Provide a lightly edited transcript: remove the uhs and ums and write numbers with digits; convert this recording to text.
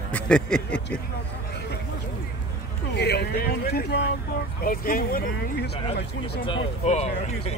On the two drives, bro. Come on, man. We hit scored like 20-something points.